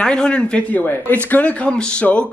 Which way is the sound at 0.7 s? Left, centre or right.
Left.